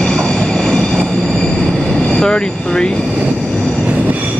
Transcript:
33.